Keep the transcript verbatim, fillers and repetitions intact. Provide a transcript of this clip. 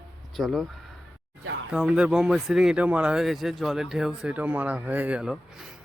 চলো। তো আমাদের বোম্বাই সিলিং এটাও মারা হয়ে গেছে, জলের ঢেউ সেটাও মারা হয়ে গেল।